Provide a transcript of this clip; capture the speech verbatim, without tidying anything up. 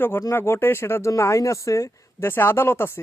ঘটনা ঘটে সেটার জন্য আইন আছে, দেশে আদালত আছে।